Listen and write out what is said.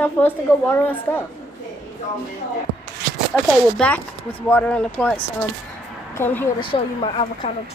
Time for us to go water our stuff. Okay, we're back with water in the plants. Came here to show you my avocado.